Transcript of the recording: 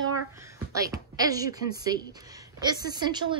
Are. Like, as you can see, it's essentially